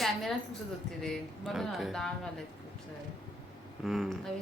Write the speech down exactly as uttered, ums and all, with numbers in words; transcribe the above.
Camera पुसत होती रे, बघ ना. Okay. डाग आलेत खूप सारे. हम्म. नवीन.